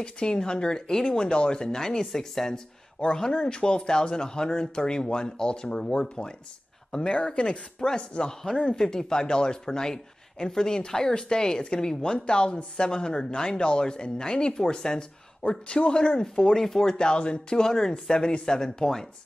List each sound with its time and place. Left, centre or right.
0.0 s speech: left
0.9 s speech: centre
1.2 s speech: left; by 2.6 s centre
3.1 s speech: left
8.3 s speech: centre
15.6 s speech: left
16.5 s speech: centre
16.9 s speech: left
17.6 s speech: centre
18.2 s speech: left
18.5 s speech: centre